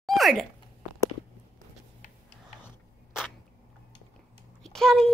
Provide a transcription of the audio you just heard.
I can't.